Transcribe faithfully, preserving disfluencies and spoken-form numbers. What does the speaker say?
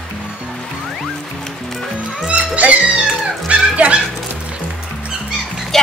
Đây. Yeah.